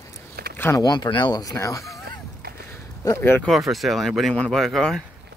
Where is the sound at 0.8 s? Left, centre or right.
Left.